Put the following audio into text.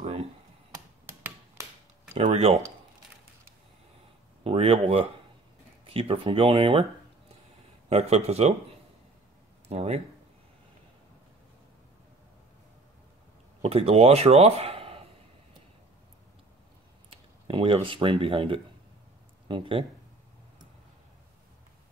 Room. There we go. We're able to keep it from going anywhere. Now clip this out. All right. We'll take the washer off, and we have a spring behind it. Okay.